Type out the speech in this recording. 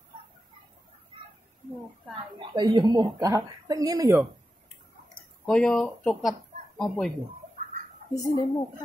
Muka. Lah iya muka. Nek ngene yo. Kaya coklat apa iku? Di sini muka.